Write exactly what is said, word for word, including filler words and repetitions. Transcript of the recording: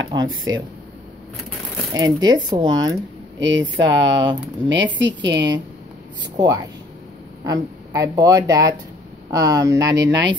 On sale. And this one is uh, Mexican squash. Um, I bought that um, ninety-nine.